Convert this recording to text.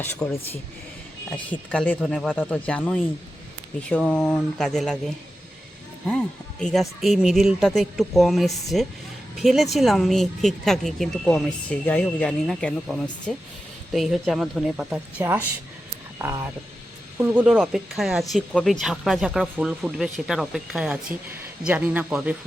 চাষ করেছি। আর শীতকালে ধনেপাতা তো জানোই ভীষণ কাজে লাগে। হ্যাঁ, এই গাছ এই মিডিলটাতে একটু কম এসছে, ফেলেছিলাম আমি ঠিকঠাকই, কিন্তু কম এসছে। যাই হোক, জানি না কেন কম এসছে। তো এই হচ্ছে আমার ধনে পাতার চাষ। আর ফুলগুলোর অপেক্ষায় আছি, কবে ঝাঁকড়া ঝাঁকড়া ফুল ফুটবে সেটার অপেক্ষায় আছি, জানি না কবে।